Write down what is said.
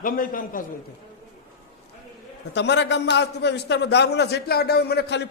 ગમે એ કામકાજ હોય તો. તમારા ગામમાં આ તમે વિસ્તારમાં દારૂના જેટલા અડ્ડા હોય મને ખાલી.